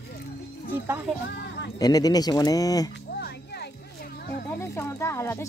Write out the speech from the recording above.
Es nej tib neeg xyoo ua ne?